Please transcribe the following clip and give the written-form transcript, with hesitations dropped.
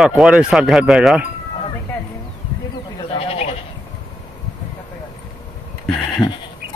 Acorda, ele sabe que vai pegar.